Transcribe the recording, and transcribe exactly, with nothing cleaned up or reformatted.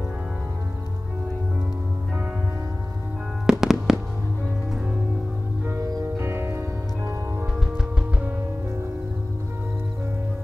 (no speech)